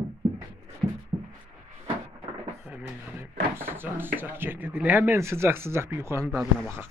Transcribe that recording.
Hemen yani sıcak sıcak getirdiler. Hemen sıcak sıcak bir yuxanın dadına baxaq.